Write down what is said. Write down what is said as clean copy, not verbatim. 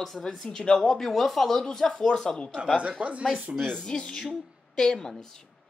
Você tá fazendo sentido. É o Obi-Wan falando use a força, Luke, tá? Mas é quase isso mesmo. Existe um tema nesse filme.